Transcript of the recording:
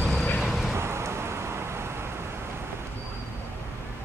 (no speech)